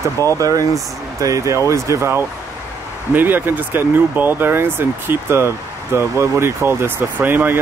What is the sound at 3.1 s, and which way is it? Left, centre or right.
Speech, right.